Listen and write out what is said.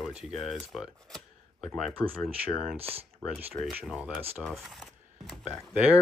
It to you guys, but like my proof of insurance, registration, all that stuff back there.